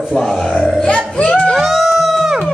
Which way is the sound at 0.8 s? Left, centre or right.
Left.